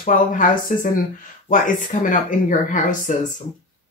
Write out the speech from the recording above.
12 houses and what is coming up in your houses.